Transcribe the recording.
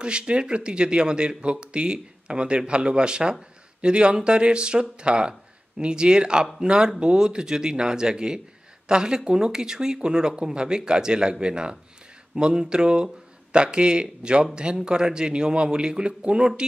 কৃষ্ণের প্রতি যদি আমাদের ভক্তি, আমাদের ভালোবাসা, যদি অন্তরের শ্রদ্ধা, নিজের আপনার বোধ যদি না জাগে, তাহলে কোনো কিছুই কোনো রকমভাবে কাজে লাগবে না। মন্ত্র, তাকে জপ ধ্যান করার যে নিয়মাবলী, এগুলো কোনোটি।